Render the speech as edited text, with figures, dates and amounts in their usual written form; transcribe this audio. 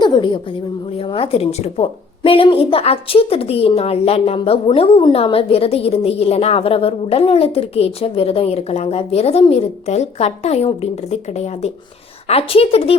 Video பதிவின் மூலியமா தெரிஞ்சிருப்போம். மேலும் இந்த அட்சய திருதியை நாளில் நம்ம உணவு உண்ணாமல் விரதம் இருந்து இல்லைன்னா அவரவர் உடல் நலத்திற்கு ஏற்ற விரதம் இருக்கலாங்க. விரதம் இருத்தல் கட்டாயம் அப்படின்றது கிடையாது. அட்சய திருதி.